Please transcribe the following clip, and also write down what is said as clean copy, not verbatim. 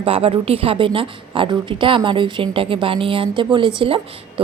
বাবা রুটি খাবে না, আর রুটিটা আমার ওই ফ্রেন্ডটাকে বানিয়ে আনতে বলেছিলাম, তো।